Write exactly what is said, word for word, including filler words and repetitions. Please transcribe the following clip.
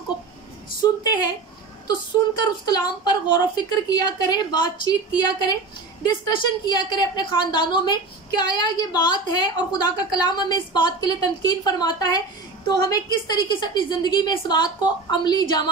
को सुनते हैं तो सुनकर उस कलाम पर गौर फिक्र किया करें, बातचीत किया करें, डिस्कशन किया करें अपने ख़ानदानों में कि आया ये बात है और खुदा का कलाम हमें इस बात के लिए तलकीन फरमाता है, तो हमें किस तरीके से अपनी ज़िंदगी में इस बात को अमली जामा।